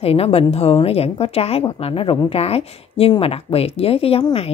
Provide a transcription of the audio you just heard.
Thì nó bình thường, nó vẫn có trái hoặc là nó rụng trái. Nhưng mà đặc biệt với cái giống này.